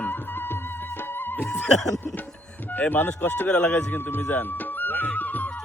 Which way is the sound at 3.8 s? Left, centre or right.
Left.